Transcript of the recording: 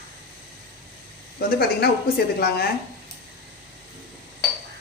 இப்போ வந்து பார்த்திங்கன்னா உப்பு சேர்த்துக்கலாங்க.